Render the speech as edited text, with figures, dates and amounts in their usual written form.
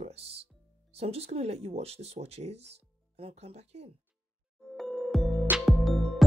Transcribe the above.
So I'm just going to let you watch the swatches and I'll come back in.